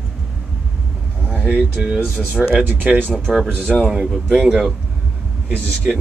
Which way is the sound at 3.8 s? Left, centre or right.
Centre.